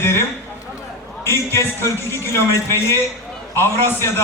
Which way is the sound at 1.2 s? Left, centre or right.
Left.